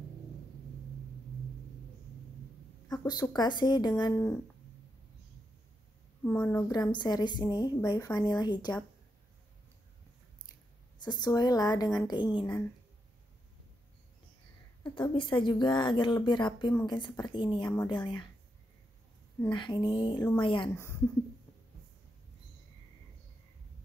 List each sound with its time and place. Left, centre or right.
2.9 s speech: centre
6.2 s speech: centre
11.0 s speech: centre
14.8 s speech: centre
19.4 s speech: centre